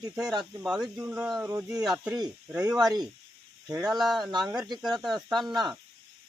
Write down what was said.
तिथे रात्री 22 जून रोजी रात्री रविवारी खेड्याला नांगरटी करत असताना.